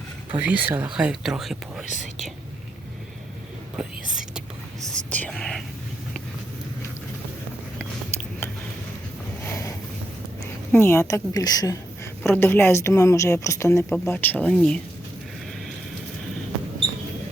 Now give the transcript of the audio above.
Повісила, хай трохи повисить. Повісить, повісить. Ні, а так більше продивляюсь, думаю, може, я просто не побачила. Ні.